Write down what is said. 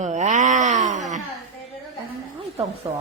โอ้ย ต้องสอง